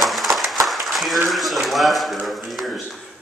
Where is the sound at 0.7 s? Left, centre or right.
Centre.